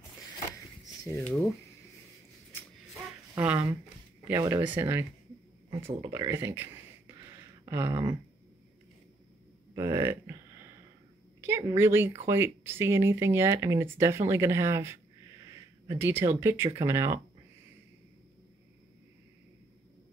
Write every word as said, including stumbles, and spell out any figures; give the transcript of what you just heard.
So, um, yeah, what I was saying, that's a little better, I think. Um, but I can't really quite see anything yet. I mean, it's definitely gonna have a detailed picture coming out.